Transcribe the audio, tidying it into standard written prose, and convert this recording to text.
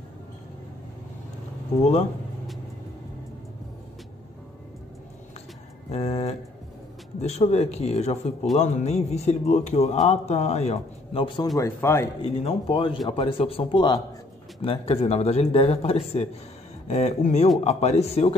Pula. Deixa eu ver aqui, eu já fui pulando, nem vi se ele bloqueou. Ah, tá, aí ó. Na opção de Wi-Fi, ele não pode aparecer a opção pular, né? Quer dizer, na verdade ele deve aparecer. O meu apareceu.